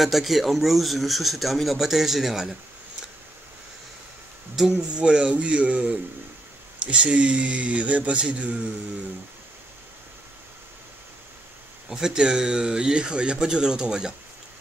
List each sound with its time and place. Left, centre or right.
0.0 s speech: centre
4.6 s speech: centre
11.9 s speech: centre